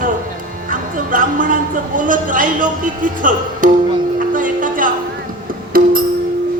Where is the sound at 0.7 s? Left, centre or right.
Right.